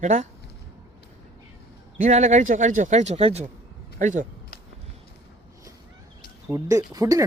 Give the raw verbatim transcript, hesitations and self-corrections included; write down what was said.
എടാ, നീ രാവിലെ കഴിച്ചോ കഴിച്ചോ കഴിച്ചോ കഴിച്ചോ കഴിച്ചോ. ഫുഡ് ഫുഡിന്.